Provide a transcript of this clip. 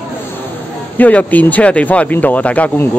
呢個有電車嘅地方係邊度啊？大家估唔估？